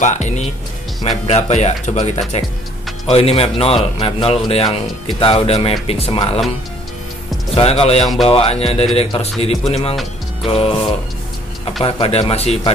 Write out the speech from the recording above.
Pak, ini map berapa ya? Coba kita cek. Oh, ini map 0. Map 0 udah yang kita udah mapping semalam. Soalnya kalau yang bawaannya dari Lector sendiri pun emang ke apa pada masih.